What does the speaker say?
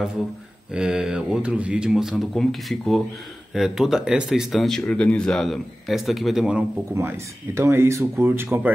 Outro vídeo mostrando como que ficou toda esta estante organizada. Esta aqui vai demorar um pouco mais. Então é isso, curte, compartilha.